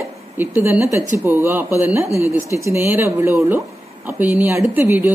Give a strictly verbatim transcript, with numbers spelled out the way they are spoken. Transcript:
ഇട്ട് തന്നെ തച്ച് പോവുക. അപ്പോൾ തന്നെ നിങ്ങൾക്ക് സ്റ്റിച്ച് നേരെ വിളുള്ളൂ. അപ്പോൾ ഇനി അടുത്ത വീഡിയോ.